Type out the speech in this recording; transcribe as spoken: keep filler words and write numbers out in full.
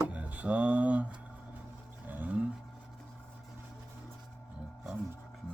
이렇게 해서 N 빵.